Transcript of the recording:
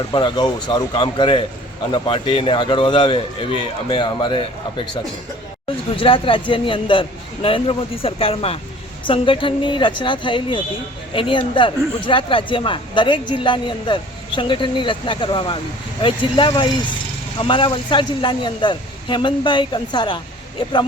પણ અગાઉ સારું કામ કરે અને પાર્ટીને આગળ વધાવે એવી અમારે અપેક્ષા છે. ગુજરાત રાજ્યની અંદર નરેન્દ્ર મોદી સરકારમાં સંગઠનની રચના થયેલી હતી. એની અંદર ગુજરાત રાજ્યમાં દરેક જિલ્લાની અંદર સંગઠનની રચના કરવામાં આવી. હવે જિલ્લા વાઇઝ અમારા વલસાડ જિલ્લાની અંદર હેમંતભાઈ કંસારા એ પ્રમુખ.